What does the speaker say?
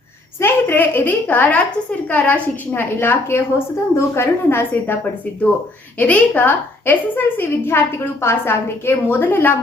ಸ್ನೇಹಿತರೆ, ಇದೀಗ ರಾಜ್ಯ ಸರ್ಕಾರ ಶಿಕ್ಷಣ ಇಲಾಖೆ ಹೊಸದೊಂದು ಕರಡನ್ನ ಸಿದ್ಧಪಡಿಸಿದ್ದು, ಇದೀಗ ಎಸ್ಎಸ್ಎಲ್ಸಿ ವಿದ್ಯಾರ್ಥಿಗಳು ಪಾಸ್ ಆಗಲಿಕ್ಕೆ ಮೊದಲೆಲ್ಲ